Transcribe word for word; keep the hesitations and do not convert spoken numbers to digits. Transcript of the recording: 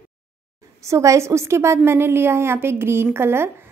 So guys उसके बाद मैंने लिया है यहाँ पे ग्रीन कलर।